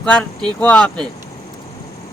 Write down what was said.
સરકાર ટેકો આપે.